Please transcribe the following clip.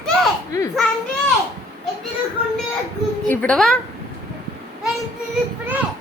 ഇവിടെ വാ.